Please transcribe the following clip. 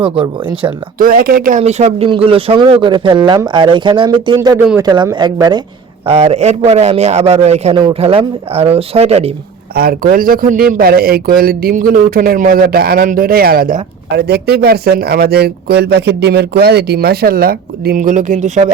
করব ইনশাল্লাহ। তো একে একে আমি সব ডিমগুলো সংগ্রহ করে ফেললাম। আর এখানে আমি 3টা ডিম উঠালাম একবারে। আর এরপরে আমি আবারও এখানে উঠালাম আরও 6টা ডিম। আর কোয়েল যখন ডিম পারে, এই কোয়েলের ডিমগুলো উঠানোর মজাটা, আনন্দটাই আলাদা। আর দেখতেই পারছেন আমাদের কোয়েল পাখির ডিমের কোয়ালিটি, মাশাল্লাহ, ডিমগুলো কিন্তু সব।